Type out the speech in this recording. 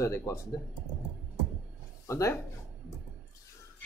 될 것 같은데. 맞나요?